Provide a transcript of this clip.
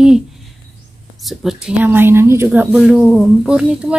Sepertinya mainannya juga berlumpur nih teman.